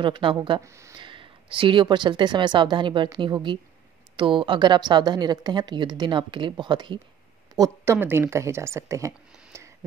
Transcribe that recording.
रखना होगा। सीढ़ियों पर चलते समय सावधानी बरतनी होगी। तो अगर आप सावधानी रखते हैं तो ये दिन आपके लिए बहुत ही उत्तम दिन कहे जा सकते हैं।